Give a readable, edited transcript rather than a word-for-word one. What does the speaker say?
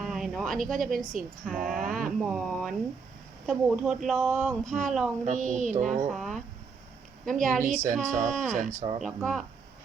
เนาะอันนี้ก็จะเป็นสินค้าหมอน สบู่ทดลอง ผ้ารองรีดนะคะ น้ำยารีดผ้า แซนซอฟ แล้วก็